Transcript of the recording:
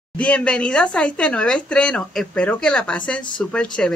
Bienvenidas a este nuevo estreno. Espero que la pasen súper chévere.